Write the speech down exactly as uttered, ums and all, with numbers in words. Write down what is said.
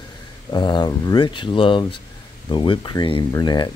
Uh, Rich loves the whipped cream brunette.